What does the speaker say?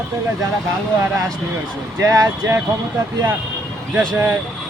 তাহলে যারা ভালো আর আসলে হয়েছে, যে ক্ষমতা দিয়া দেশে।